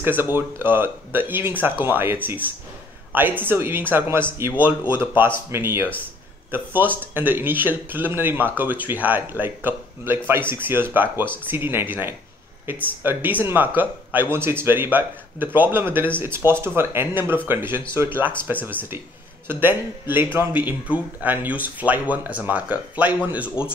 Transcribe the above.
Discuss about the Ewing sarcoma IHCs. IHCs of Ewing sarcoma has evolved over the past many years. The first and the initial preliminary marker which we had like 5-6 years back was CD99. It's a decent marker. I won't say it's very bad. The problem with it is it's positive for n number of conditions, so it lacks specificity. So then later on we improved and used Fly1 as a marker. Fly1 is also